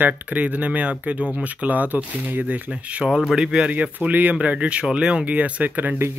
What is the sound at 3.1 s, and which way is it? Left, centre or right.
Speech, centre.